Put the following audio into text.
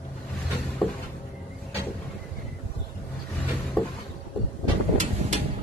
(no speech)